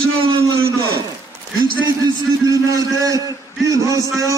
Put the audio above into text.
Alanlarında yüksek riskli birimlerde bir hastaya.